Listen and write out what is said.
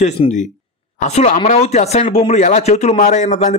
చేసింది. అసలు అమరావతి అసైన్ భూములు ఎలా చేతులు మారాయన్న దాని.